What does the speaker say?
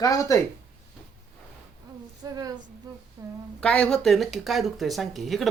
काय होतंय? सगळंच दुखतंय. काय होतंय नक्की? काय दुखतंय सांग की इकडं.